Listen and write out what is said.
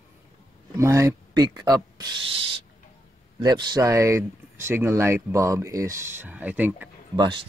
My pickup's left side signal light bulb is, I think, busted.